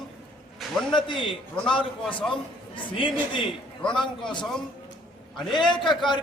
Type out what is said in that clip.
ఉన్నతి రుణాల కోసం, శ్రీనిధి రుణం కోసం అనేక.